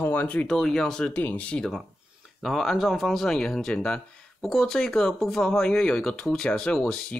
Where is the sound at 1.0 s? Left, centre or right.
Left.